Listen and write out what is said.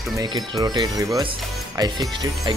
To make it rotate reverse, I fixed it. I